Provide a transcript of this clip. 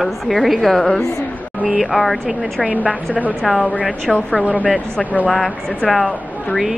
Here he goes. We are taking the train back to the hotel. We're gonna chill for a little bit, just like relax. It's about 3.